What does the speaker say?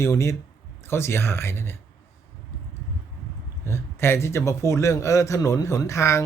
วนี่เขาเสียหายนะเนี่ย แทนที่จะมาพูดเรื่องถนนหนทาง